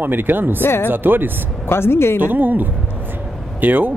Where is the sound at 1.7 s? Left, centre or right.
Left.